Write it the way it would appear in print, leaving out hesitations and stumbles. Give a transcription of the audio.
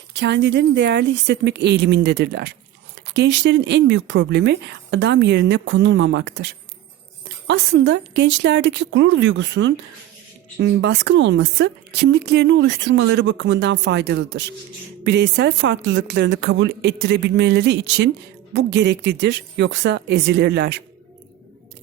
Kendilerini değerli hissetmek eğilimindedirler. Gençlerin en büyük problemi adam yerine konulmamaktır. Aslında gençlerdeki gurur duygusunun baskın olması kimliklerini oluşturmaları bakımından faydalıdır. Bireysel farklılıklarını kabul ettirebilmeleri için bu gereklidir, yoksa ezilirler.